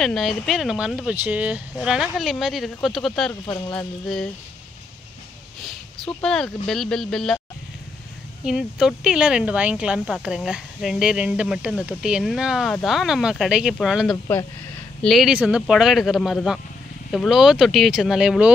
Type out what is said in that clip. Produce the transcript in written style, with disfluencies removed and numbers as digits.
என்ன இது பேர் என்ன மறந்து போச்சு. ரணக்கல்லி மாதிரி இருக்குது, கொத்து கொத்தாக இருக்குது பாருங்களேன். அந்த இது சூப்பராக இருக்குது, பெல் பெல் பெல்லாக. இந்த தொட்டியில் ரெண்டு வாங்கிக்கலான்னு பார்க்குறேங்க. ரெண்டே ரெண்டு மட்டும். இந்த தொட்டி என்ன தான் நம்ம கடைக்கு போனாலும் இந்த லேடிஸ் வந்து புடவை எடுக்கிற மாதிரி தான். எவ்வளோ தொட்டி வச்சுருந்தாலும் எவ்வளோ.